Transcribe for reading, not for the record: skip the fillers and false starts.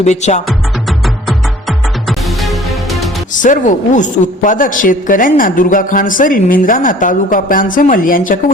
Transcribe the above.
शुभेच्छा. सर्व ऊस उत्पादक शेतकऱ्यांना दुर्गा खानसरी, मेंद्राना, तालुका पानसेमल यांच्याकडून.